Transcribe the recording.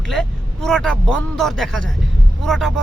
উঠলে পুরোটা বন্দর দেখা যায়, পুরোটা।